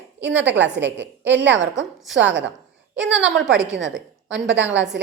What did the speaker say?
ഇന്നത്തെ ക്ലാസ്സിലേക്ക് എല്ലാവർക്കും സ്വാഗതം. ഇന്ന് നമ്മൾ പഠിക്കുന്നത് ഒൻപതാം ക്ലാസ്സിലെ.